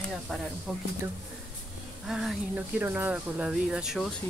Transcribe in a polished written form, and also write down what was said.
Voy a parar un poquito. Ay, no quiero nada con la vida. Yo si